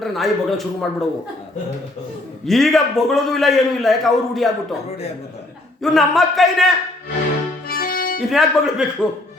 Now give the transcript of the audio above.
ನಾಯಿ ಬೊಗಳಕ್ಕೆ ಶುರು ಮಾಡ್ಬಿಡವು. ಈಗ ಬೊಗಳೋದು ಇಲ್ಲ, ಏನೂ ಇಲ್ಲ. ಯಾಕೆ? ಅವ್ರು ರೂಢಿ ಆಗ್ಬಿಟ್ಟು. ಇವ್ರು ನಮ್ಮ ಕೈನೇ, ಇನ್ಯಾಕೆ ಬೊಗಳಬೇಕು?